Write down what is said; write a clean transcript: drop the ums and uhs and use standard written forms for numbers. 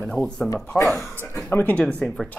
And holds them apart. And we can do the same for